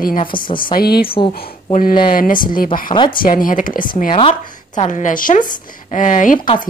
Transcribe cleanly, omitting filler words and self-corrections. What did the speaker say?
علينا فصل الصيف والناس اللي بحرت، يعني هذاك الاسمرار تاع الشمس يبقى.